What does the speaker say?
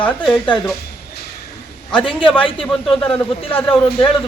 ಅಂತ ಹೇಳ್ತಾ ಇದ್ರು. ಅದು ಹೆಂಗೆ ಮಾಹಿತಿ ಬಂತು ಅಂತ ನನಗೆ ಗೊತ್ತಿಲ್ಲ. ಆದರೆ ಅವರು ಒಂದು ಹೇಳಿದ್ರು.